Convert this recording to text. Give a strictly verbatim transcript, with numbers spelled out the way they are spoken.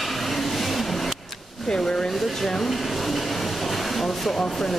Okay, we're in the gym. Also offering a